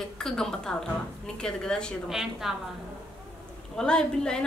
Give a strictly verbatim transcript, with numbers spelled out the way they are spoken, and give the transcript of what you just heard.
Ka gambataa la rabaa ninkeeda gadaasheeda marto. Beentaa maaha. Wallaahi billahi.